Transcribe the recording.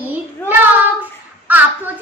Vlogs. आप सोच